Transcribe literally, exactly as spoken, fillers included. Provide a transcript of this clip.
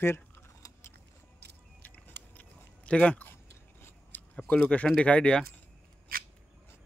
फिर ठीक है, आपको लोकेशन दिखाई दिया।